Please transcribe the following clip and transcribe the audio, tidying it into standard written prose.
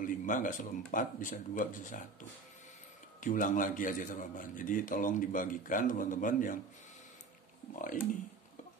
5, nggak selalu 4, bisa 2, bisa 1. Diulang lagi aja teman-teman. Jadi tolong dibagikan teman-teman yang wah ini.